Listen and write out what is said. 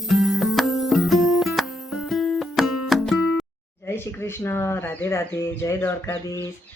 Jay Shri Krishna, Radhe Radhe, Jay Dwarkadhish.